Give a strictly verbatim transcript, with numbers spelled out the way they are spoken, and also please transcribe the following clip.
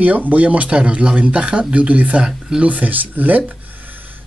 Voy a mostraros la ventaja de utilizar luces L E D.